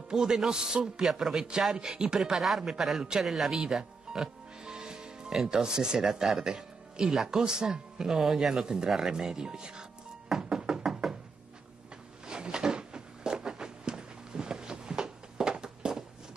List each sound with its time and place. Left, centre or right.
0.1 s a man's voice: centre
1.1 s a man's voice: centre
2.1 s speech: centre
4.2 s music: centre
5.5 s speech: centre
10.3 s music: centre
12.3 s a sound: centre